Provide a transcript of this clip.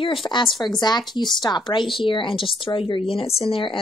You're asked for exact, you stop right here and just throw your units in there.